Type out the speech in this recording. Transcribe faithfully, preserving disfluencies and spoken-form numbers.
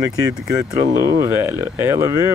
Que, que trollou, velho. É ela mesmo.